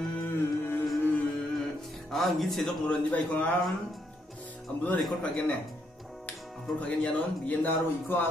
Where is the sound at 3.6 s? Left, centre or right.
Centre.